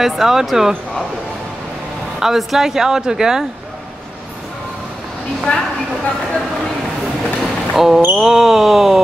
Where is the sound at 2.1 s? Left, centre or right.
Centre.